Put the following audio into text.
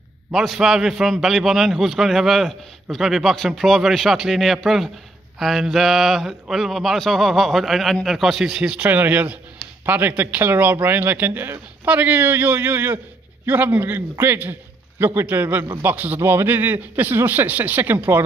Maurice Falvey from Ballybunnan, who's going to be boxing pro very shortly in April. And well, Maurice, and of course his trainer here, Patrick the Killer O'Brien. Like, and Patrick, you're having great luck with the boxers at the moment. This is your second pro.